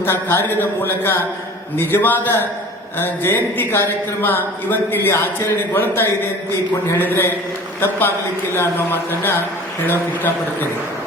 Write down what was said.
ಕಾರ್ಯದ ಮೂಲಕ ನಿಜವಾದ ಜಯಂತಿ ಕಾರ್ಯಕ್ರಮ ಇವತ್ತಿಲ್ಲಿ ಆಚರಣೆಗೊಳ್ತಾ ಇದೆ ಅಂತ ಇಟ್ಕೊಂಡು ಹೇಳಿದ್ರೆ ತಪ್ಪಾಗಲಿಕ್ಕಿಲ್ಲ ಅನ್ನೋ ಮಾತನ್ನ ಹೇಳೋಕೆ ಇಷ್ಟಪಡ್ತೇನೆ.